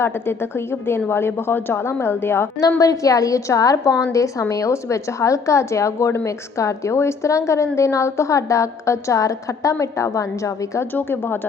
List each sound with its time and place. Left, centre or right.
0.0 s a woman's voice: left
2.6 s a woman's voice: left
10.9 s speech: left